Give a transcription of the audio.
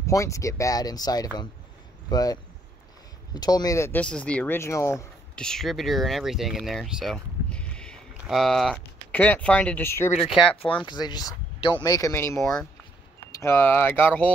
Points get bad inside of them. But he told me that this is the original distributor and everything in there, so couldn't find a distributor cap for them because they just don't make them anymore. I got a hold